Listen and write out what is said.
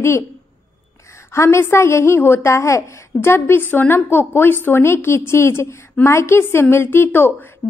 दी। हमेशा यही होता है, जब भी सोनम को कोई सोने की चीज मायके से मिलती तो।